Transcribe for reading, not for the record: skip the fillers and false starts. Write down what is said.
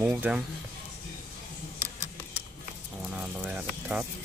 Move them. One all the way at the top.